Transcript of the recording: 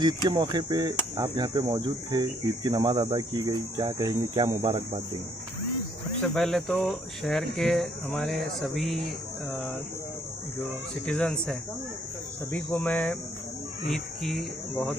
ईद के मौके पे आप यहाँ पे मौजूद थे, ईद की नमाज अदा की गई, क्या कहेंगे, क्या मुबारकबाद देंगे? सबसे पहले तो शहर के हमारे सभी जो सिटीजन्स हैं, सभी को मैं ईद की बहुत।